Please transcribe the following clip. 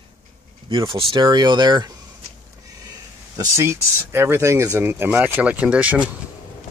Beautiful stereo there. The seats, everything is in immaculate condition.